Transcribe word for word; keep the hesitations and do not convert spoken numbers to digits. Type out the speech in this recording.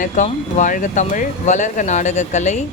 வணக்கம். வாழ்க தமிழ், வளர்க நாடகக்கலை.